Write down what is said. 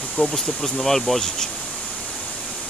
Kako boste praznovali božič?